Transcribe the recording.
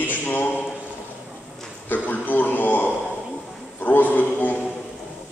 Та культурного розвитку.